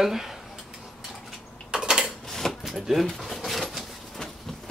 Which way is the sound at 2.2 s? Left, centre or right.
Centre.